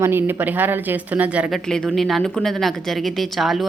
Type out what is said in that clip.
అని ఇన్ని పరిహారాలు చేస్తున్నా జరగట్లేదు, నేను అనుకున్నది నాకు జరిగితే చాలు.